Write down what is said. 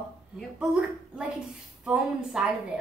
Yep. But look, like it's foam inside of it.